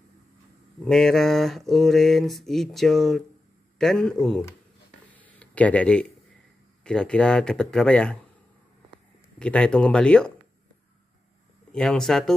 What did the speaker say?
Merah, orange, hijau, dan ungu. Oke adik-adik, kira-kira dapat berapa ya? Kita hitung kembali yuk. Yang satu.